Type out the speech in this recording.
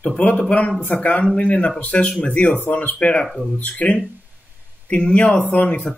Το πρώτο πράγμα που θα κάνουμε είναι να προσθέσουμε δύο οθόνες πέρα από το root screen. Την μια οθόνη θα